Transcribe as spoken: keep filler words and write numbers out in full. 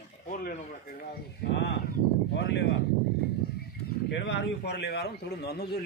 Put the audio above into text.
Four લેનો પડે ખેડવા. હા, ફોર લેવા ખેડવા હારું, ફોર લેવાનું થોડું નાનું જો.